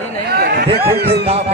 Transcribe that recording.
देखें इस दाव।